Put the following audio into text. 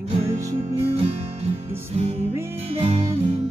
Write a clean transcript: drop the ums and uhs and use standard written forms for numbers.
Worship you in spirit and in